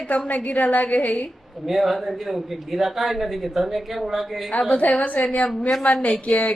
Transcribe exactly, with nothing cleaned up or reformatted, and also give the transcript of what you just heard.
તમને ગીરા લાગે હે ઈ? મેં વાંધો કીધું કે ગીરા કાંઈ નથી, કે તને કેમ લાગે? આ બધા વસે ત્યાં મહેમાન ને કે.